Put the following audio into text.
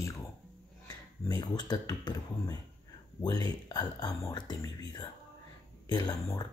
Digo, me gusta tu perfume, huele al amor de mi vida, el amor.